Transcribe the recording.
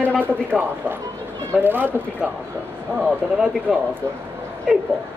Ne vado di casa. Me ne vado di casa. Oh, te ne vai di casa. E poi?